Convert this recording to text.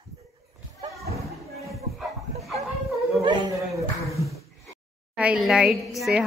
भाई लाइट से।